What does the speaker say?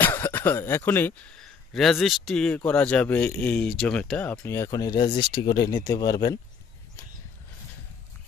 এখনই রেজিস্ট্রি করা যাবে এই জমিটা, আপনি এখনই রেজিস্ট্রি করে নিতে পারবেন।